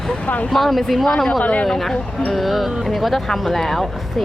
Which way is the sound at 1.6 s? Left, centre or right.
Centre.